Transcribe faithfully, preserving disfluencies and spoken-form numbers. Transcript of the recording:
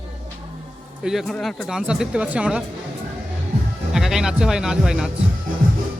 এই যে এখানে একটা ডান্সার দেখতে পাচ্ছি আমরা, একা একাই নাচছে ভাই, নাচ ভাই নাচ।